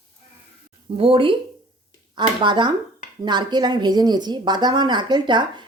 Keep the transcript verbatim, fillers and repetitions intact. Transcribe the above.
বড়ি আর বাদাম নারকেল আমি ভেজে নিয়েছি। বাদাম আর নারকেলটা।